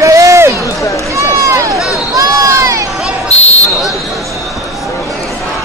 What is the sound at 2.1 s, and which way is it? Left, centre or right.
Crowd, right.